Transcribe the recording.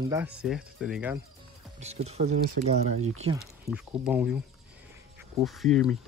Não dá certo, tá ligado? Por isso que eu tô fazendo essa garagem aqui, ó. E ficou bom, viu? Ficou firme.